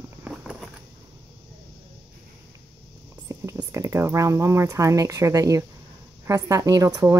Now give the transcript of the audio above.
See, I'm just going to go around one more time, make sure that you press that needle tool